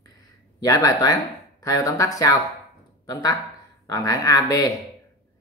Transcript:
Giải bài toán theo tóm tắt sau. Tóm tắt: đoạn thẳng AB.